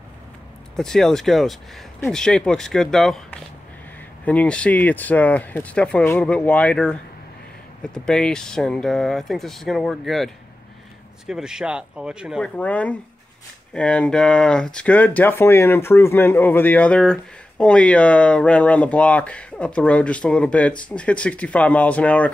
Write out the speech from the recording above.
Let's see how this goes. I think the shape looks good though. And you can see it's definitely a little bit wider at the base, and I think this is going to work good. Let's give it a shot. I'll let you know. Quick run, and it's good. Definitely an improvement over the other. Only ran around the block up the road just a little bit. Hit 65 miles an hour.